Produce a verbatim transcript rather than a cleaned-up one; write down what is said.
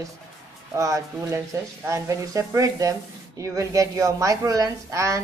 Uh, two lenses, and when you separate them you will get your micro lens and.